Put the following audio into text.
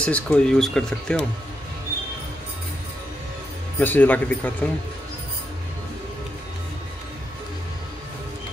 इसको यूज़ कर सकते हो। मैं इसे जला के दिखाता हूँ।